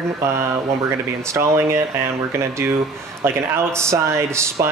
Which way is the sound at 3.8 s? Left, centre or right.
Right.